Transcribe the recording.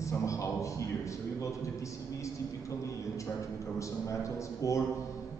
Somehow here. So you go to the PCBs typically and try to recover some metals, or